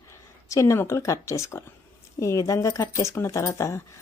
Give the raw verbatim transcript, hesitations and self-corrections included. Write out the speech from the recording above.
చిన్న ముక్కలు కట్ చేసుకోవాలి. ఈ విధంగా కట్ చేసుకున్న తర్వాత.